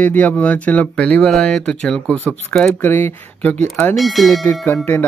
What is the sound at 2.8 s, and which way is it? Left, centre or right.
Speech, left.